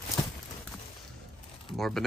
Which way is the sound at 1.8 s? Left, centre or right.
Centre.